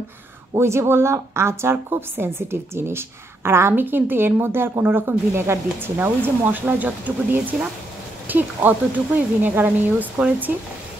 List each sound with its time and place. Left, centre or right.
0.6 s a woman's voice: right